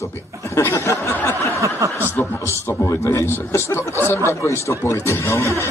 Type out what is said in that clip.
Stopě. Stopovitý. Jsem takový stopovitý, no.